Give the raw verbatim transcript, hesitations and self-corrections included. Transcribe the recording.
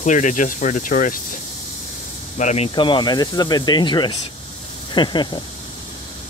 Cleared it just for the tourists. But I mean, come on, man, this is a bit dangerous.